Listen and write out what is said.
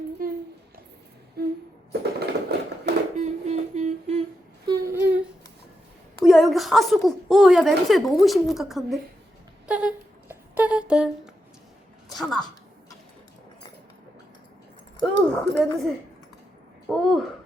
야, 여기 하수구. 야, 냄새 너무 심각한데? 참아. 으, 냄새. 오.